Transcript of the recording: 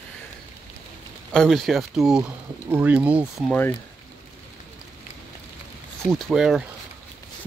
I will have to remove my footwear.